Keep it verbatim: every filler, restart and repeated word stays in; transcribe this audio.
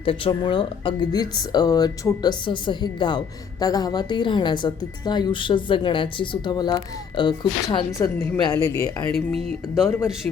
त्याच्यामुळं अगदीच छोटंसं असं हे गाव, त्या गावातही राहण्याचं, तिथलं आयुष्य जगण्याची सुद्धा मला खूप छान संधी मिळालेली आहे. आणि मी दरवर्षी.